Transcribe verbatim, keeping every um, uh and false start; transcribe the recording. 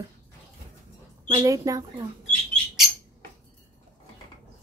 Malate na ako.